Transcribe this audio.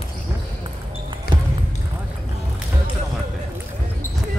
45 할 때.